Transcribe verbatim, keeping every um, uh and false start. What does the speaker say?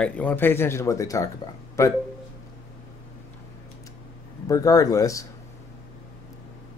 You want to pay attention to what they talk about. But regardless,